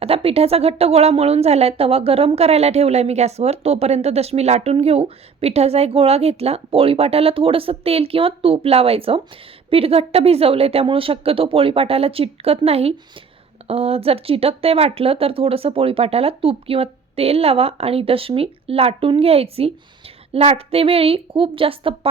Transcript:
आता पिठाचा घट्ट गोळा मळून झालाय, तवा गरम करायला ठेवलाय मी गॅसवर. तोपर्यंत दशमी लाटून घेऊ. पिठाचा एक गोळा घेतला, पोळीपाटाला थोडंसं तेल किंवा तूप लावायचं. पीठ घट्ट भिजवले त्यामुळं शक्यतो पोळीपाटाला चिटकत नाही. जर चिटकते वाटलं तर थोडंसं पोळीपाटाला तूप किंवा तेल लावा आणि दशमी लाटून घ्यायची. लाटते वेळी खूप जास्त